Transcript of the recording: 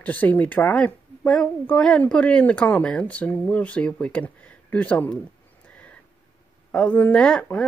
To see me try, well, go ahead and put it in the comments and we'll see if we can do something. Other than that, well,